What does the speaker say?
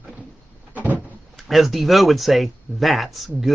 As Devo would say, that's good.